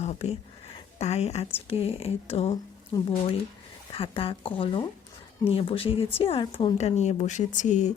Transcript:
হবে। তাই আজকে এই তো বই, খাতা, কলম নিয়ে বসে গেছি আর ফোনটা নিয়ে বসেছি।